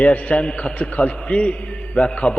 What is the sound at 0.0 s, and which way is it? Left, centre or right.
A man's voice, left.